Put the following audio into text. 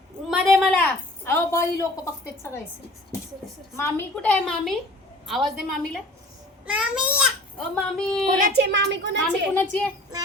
उम्मा दे मला. अहो बाई, लोक बघतेत सगळे. मामी कुठे आहे? मामी, आवाज दे मामीला. ओ मामी. कोणाचे मामी? कोणाचे? मामी कुणाची आहे?